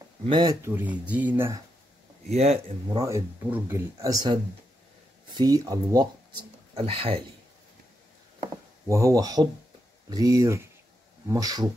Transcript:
ما تريدين يا امرأة برج الأسد في الوقت الحالي، وهو حب غير مشروط.